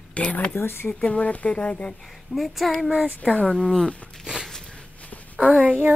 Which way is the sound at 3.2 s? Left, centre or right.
Left.